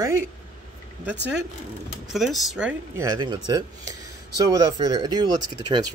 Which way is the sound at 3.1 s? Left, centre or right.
Centre.